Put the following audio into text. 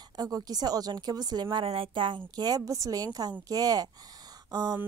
Oko kisa ojon khe bwchwlwi ma rwnai ta, hinkhe bwchwlwi wngkha hinkhe.